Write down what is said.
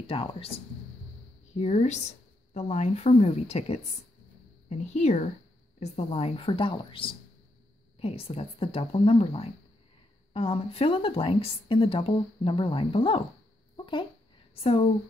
Here's the line for movie tickets, and here is the line for dollars. Okay, so that's the double number line. Fill in the blanks in the double number line below. Okay, so